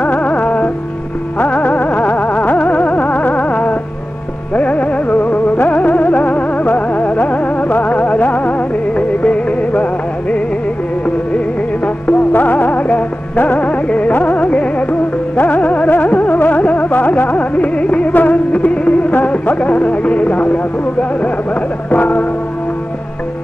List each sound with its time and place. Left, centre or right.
0.0 s music: left
11.3 s music: left
21.9 s music: left